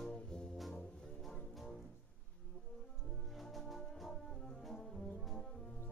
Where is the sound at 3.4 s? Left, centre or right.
Centre.